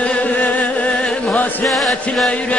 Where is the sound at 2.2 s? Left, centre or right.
Left.